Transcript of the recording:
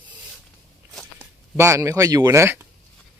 บ้านไม่ค่อยอยู่นะ